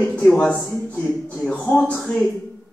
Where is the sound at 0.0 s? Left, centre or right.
Left.